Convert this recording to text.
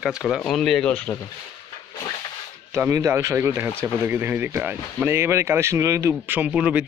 কাজ করা, অনলি 1100 টাকা। তো আমি কিন্তু আরেক শাড়িগুলো দেখাচ্ছি আপনাদেরকে, দেখেন একটা মানে এবারে কালেকশনগুলো কিন্তু সম্পূর্ণ।